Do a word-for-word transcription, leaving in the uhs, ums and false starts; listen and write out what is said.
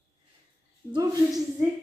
Donc je disais.